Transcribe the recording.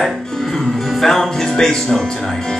Who found his bass note tonight.